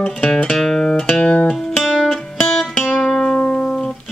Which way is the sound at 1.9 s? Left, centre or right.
Centre.